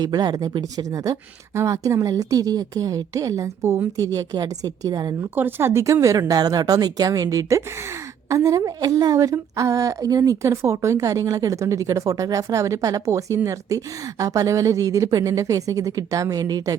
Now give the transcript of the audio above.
ബൈബിളായിരുന്നു പിടിച്ചിരുന്നത്. ബാക്കി നമ്മളെല്ലാം തിരിയൊക്കെ ആയിട്ട് എല്ലാം പൂവും തിരിയൊക്കെ ആയിട്ട് സെറ്റ് ചെയ്താണ്. നമ്മൾ കുറച്ചധികം പേരുണ്ടായിരുന്നു കേട്ടോ നിൽക്കാൻ വേണ്ടിയിട്ട്. അന്നേരം എല്ലാവരും ഇങ്ങനെ നിൽക്കുന്ന ഫോട്ടോയും കാര്യങ്ങളൊക്കെ എടുത്തുകൊണ്ടിരിക്കുകയാണ്. ഫോട്ടോഗ്രാഫർ അവർ പല പോസിൽ നിർത്തി പല പല രീതിയിൽ പെണ്ണിന്റെ ഫേസൊക്കെ ഇത് കിട്ടാൻ വേണ്ടിയിട്ടൊക്കെ.